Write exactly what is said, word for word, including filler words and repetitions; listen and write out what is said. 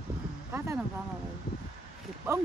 까다는 감을 이렇게 뻥.